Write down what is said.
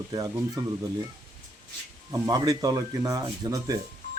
ಆ ಗುಮ್ಮಸಂದ್ರದಲ್ಲಿ ನಮ್ಮ ಮಾಗಡಿ ತಾಲೂಕಿನ ಜನತೆ.